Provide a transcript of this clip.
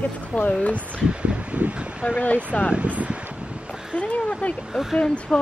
It's closed. That really sucks. Didn't even look like open 12.